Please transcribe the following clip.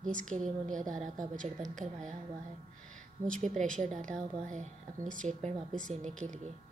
जिसके लिए उन्होंने अदारा का बजट बंद करवाया हुआ है, मुझ पर प्रेशर डाला हुआ है अपनी स्टेटमेंट वापस लेने के लिए।